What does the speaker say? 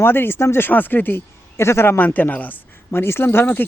আমাদের ইসলাম যে সংস্কৃতি, এটা তারা মানতে নারাজ। মানে ইসলাম ধর্মকে।